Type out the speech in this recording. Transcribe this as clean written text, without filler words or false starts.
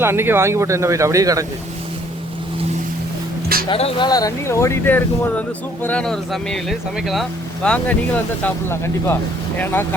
அன்றைக்கே வாங்கி போட்டு என்ன போயிட்டு அப்படியே கிடக்கு. கடல் மேலே ரன்னிங்கில் ஓடிட்டே இருக்கும்போது வந்து சூப்பரான ஒரு சமையல் சமைக்கலாம். வாங்க, நீங்களும் வந்து சாப்பிட்லாம் கண்டிப்பாக. ஏன்னா.